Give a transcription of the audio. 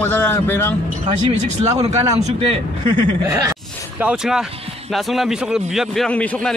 Bojarang, ripengrang. Khasi me·chik silako nikana angsukde. Da·o chinga na·songna biaprang mesokna.